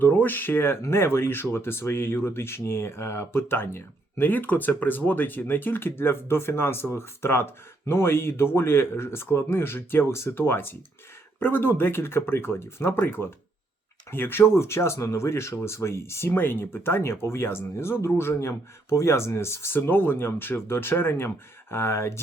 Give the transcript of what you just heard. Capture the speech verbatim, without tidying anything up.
Дорожче не вирішувати свої юридичні е, питання. Нерідко це призводить не тільки для, до фінансових втрат, но і доволі складних життєвих ситуацій. Приведу декілька прикладів. Наприклад, якщо ви вчасно не вирішили свої сімейні питання, пов'язані з одруженням, пов'язані з всиновленням чи вдочеренням е,